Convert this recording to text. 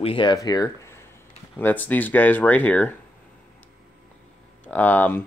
We have here, and that's these guys right here.